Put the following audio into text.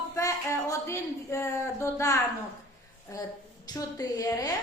Один доданок 4.